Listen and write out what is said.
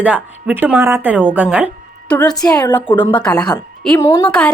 വിട്ടുമാറാത്ത രോഗങ്ങൾ, തുടർച്ചയായുള്ള കുടുംബ കലഹം. ഈ മൂന്ന്